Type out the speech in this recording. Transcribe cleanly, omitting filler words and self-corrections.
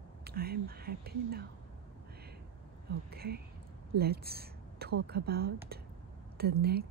I am happy now. Okay, let's talk about the next.